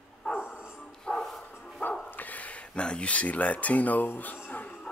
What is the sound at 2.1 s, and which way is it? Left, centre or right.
Speech, left.